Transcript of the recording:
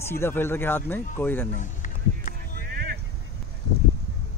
सीधा फील्डर के हाथ में, कोई रन नहीं।